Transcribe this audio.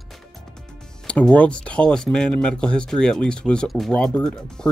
The world's tallest man in medical history, at least, was Robert